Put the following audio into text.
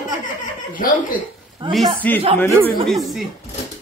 Жамкать? Месить, мы любим месить.